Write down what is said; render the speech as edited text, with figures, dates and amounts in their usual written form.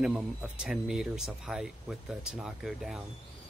Minimum of 10 meters of height with the Tenoko down.